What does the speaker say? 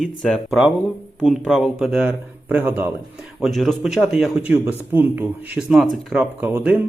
І це правило, пункт правил ПДР, пригадали. Отже, розпочати я хотів би з пункту 16.1.